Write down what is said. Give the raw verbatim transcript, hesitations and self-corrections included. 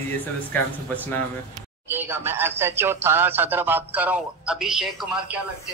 ये सब स्कैम से बचना हमें। मैं S H O थाना सदर बात कर रहा हूँ। अभिषेक कुमार क्या लगते?